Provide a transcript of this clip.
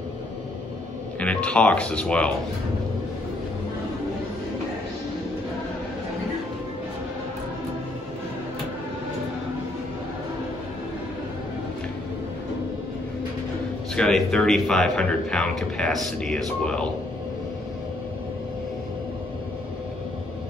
And it talks as well. It's got a 3,500 pound capacity as well.